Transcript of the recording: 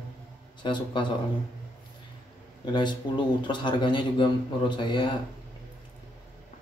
Saya suka soalnya. Nilai 10. Terus harganya juga menurut saya.